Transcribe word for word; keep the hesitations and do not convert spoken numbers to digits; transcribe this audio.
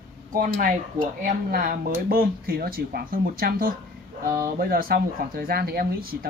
Con này của em là mới bơm thì nó chỉ khoảng hơn một trăm thôi. Ờ, bây giờ sau một khoảng thời gian thì em nghĩ chỉ tầm.